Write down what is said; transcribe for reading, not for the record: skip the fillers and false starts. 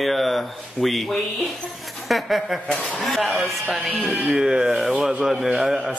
We. We. That was funny. Yeah, it was, wasn't it? I